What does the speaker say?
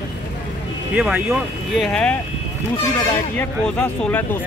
ये भाइयों ये है दूसरी वैरायटी है कोजा 16 200।